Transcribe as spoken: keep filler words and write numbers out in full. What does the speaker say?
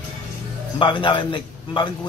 M pa vin avè nèg, m pa vin pou.